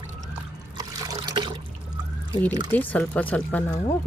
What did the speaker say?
ಈ ರೀತಿ ಸ್ವಲ್ಪ ಸ್ವಲ್ಪ ನಾವು.